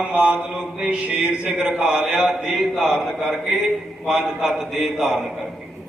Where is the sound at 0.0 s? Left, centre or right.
Right.